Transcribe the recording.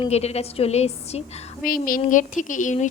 গেটের কাছে চলে এসেছি। এই মেন গেট থেকে ইউনিট।